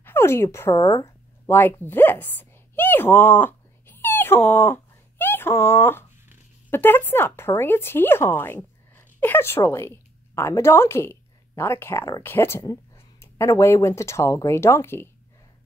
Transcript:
How do you purr? Like this. Hee-haw, hee-haw, hee-haw. But that's not purring, it's hee-hawing. Naturally, I'm a donkey, not a cat or a kitten. And away went the tall gray donkey.